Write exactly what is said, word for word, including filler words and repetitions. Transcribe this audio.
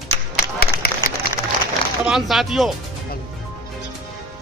जवान साथियों।